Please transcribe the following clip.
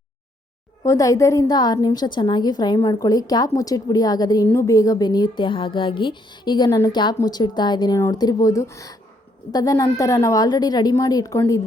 ಒಂದು 5ರಿಂದ 6 ನಿಮಿಷ ಚೆನ್ನಾಗಿ ಫ್ರೈ ಮಾಡ್ಕೊಳ್ಳಿ. ಕ್ಯಾಪ್ ಮುಚ್ಚಿಟ್ಬಿಡಿ, ಹಾಗಾದರೆ ಇನ್ನೂ ಬೇಗ ಬೆನೆಯುತ್ತೆ. ಹಾಗಾಗಿ ಈಗ ನಾನು ಕ್ಯಾಪ್ ಮುಚ್ಚಿಡ್ತಾ ಇದ್ದೀನಿ, ನೋಡ್ತಿರ್ಬೋದು. ತದನಂತರ ನಾವು ಆಲ್ರೆಡಿ ರೆಡಿ ಮಾಡಿ ಇಟ್ಕೊಂಡಿದ್ವಿ.